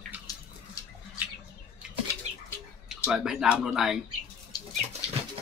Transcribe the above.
ស្វាយបេះដើមខ្លួនឯង។